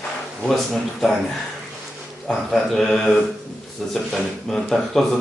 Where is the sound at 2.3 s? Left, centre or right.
Centre.